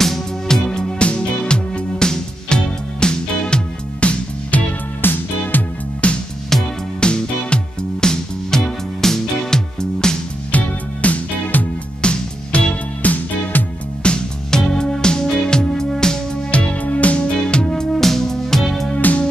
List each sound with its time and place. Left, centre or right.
0.0 s music: centre; by 4.6 s left
5.0 s music: left
6.0 s music: left
6.5 s music: centre
7.0 s music: left
10.5 s music: left
12.0 s music: left
13.0 s music: left
14.0 s music: left
16.5 s music: left; by 18.9 s centre
18.9 s music: left